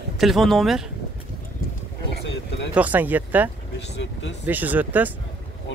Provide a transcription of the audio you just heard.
Telefon nomer? 97 97 530 530.